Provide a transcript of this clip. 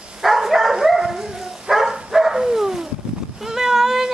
Me va a